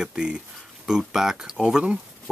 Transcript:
Get the boot back over them.